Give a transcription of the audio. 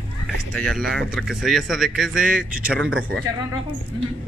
Ahí está ya la otra quesadilla. ¿Esa de qué es? De chicharrón rojo, ¿va? Chicharrón rojo.